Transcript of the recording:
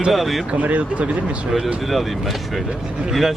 Ödülü alayım. Kamerayı da tutabilir miyiz şöyle? Böyle ödülü alayım ben şöyle. Yine.